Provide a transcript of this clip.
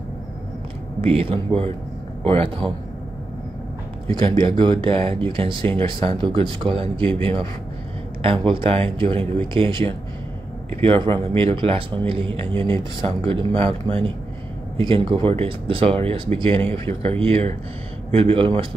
Be it on board or at home. You can be a good dad, you can send your son to good school and give him ample time during the vacation. If you are from a middle class family and you need some good amount of money, you can go for this. The salary at the beginning of your career will be almost